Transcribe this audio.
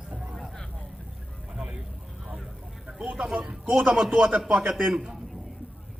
Kuutamon tuotepaketin.